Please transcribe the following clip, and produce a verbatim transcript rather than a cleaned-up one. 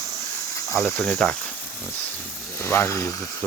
Ale to nie tak. W Anglii jest zdecydowanie.